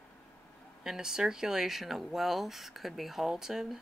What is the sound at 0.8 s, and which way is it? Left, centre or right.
Speech, centre.